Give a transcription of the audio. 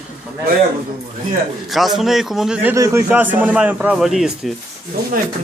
А як ви думаєте? Ні. Касу ніяку, ні до якої каси ми не маємо права лізти.